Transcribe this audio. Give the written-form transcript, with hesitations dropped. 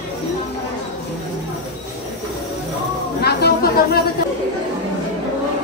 नाका।